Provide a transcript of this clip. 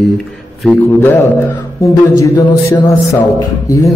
veículo dela um bandido anunciando assalto. E